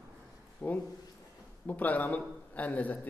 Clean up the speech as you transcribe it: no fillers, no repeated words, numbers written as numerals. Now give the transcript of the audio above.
Bu proqramın ən ləzzətli.